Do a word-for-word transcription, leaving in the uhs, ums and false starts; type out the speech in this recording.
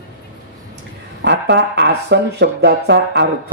आता आसन शब्दाचा अर्थ.